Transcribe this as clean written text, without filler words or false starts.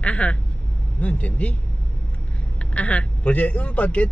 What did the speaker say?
Ajá. No entendí. Ajá. Porque un paquete.